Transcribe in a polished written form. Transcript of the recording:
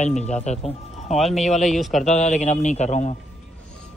Oil मिल जाता है तो ऑयल में ये वाला यूज़ करता था, लेकिन अब नहीं कर रहा हूँ मैं।